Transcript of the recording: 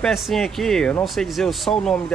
Pecinha aqui, eu não sei dizer só o nome.